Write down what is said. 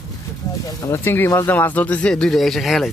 আমরা চিংড়ি মাছ দিয়ে মাছ ধরতেছি, দুইটা এসে খেয়াল।